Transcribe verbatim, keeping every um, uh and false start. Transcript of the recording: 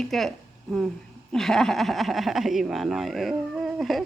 เกอร์อืม อีหมาน้อยเอ้ย.